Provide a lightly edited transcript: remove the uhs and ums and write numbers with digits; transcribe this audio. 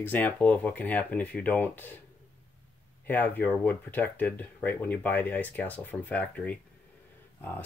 Example of what can happen if you don't have your wood protected right when you buy the Icecastle from factory.